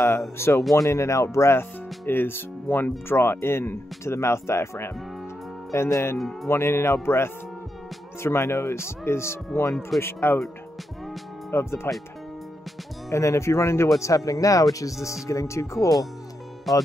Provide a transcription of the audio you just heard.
So one in and out breath is one draw in to the mouth diaphragm. And then one in and out breath through my nose is one push out of the pipe. And then if you run into what's happening now, which is this is getting too cool, I'll